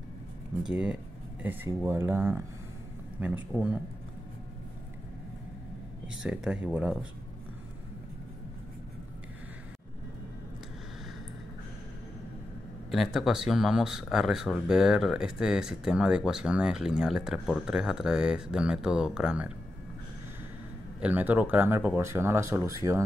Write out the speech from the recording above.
Y es igual a menos 1 y z es igual a 2. En esta ecuación vamos a resolver este sistema de ecuaciones lineales 3x3 a través del método Cramer. El método Cramer proporciona la solución.